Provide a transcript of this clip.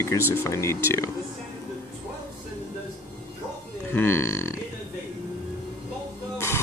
If I need to.